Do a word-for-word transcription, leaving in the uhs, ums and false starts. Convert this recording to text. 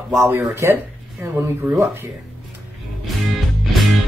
While we were a kid and when we grew up here.